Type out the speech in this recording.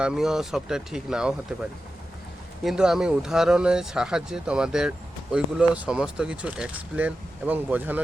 আমিও সবটা ঠিক নাও হতে পারি, কিন্তু আমি উদাহরণের সাহায্যে তোমাদের ওইগুলো সমস্ত কিছু এক্সপ্লেন এবং বোঝানোর।